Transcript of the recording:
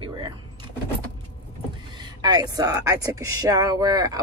Everywhere. All right, so I took a shower. I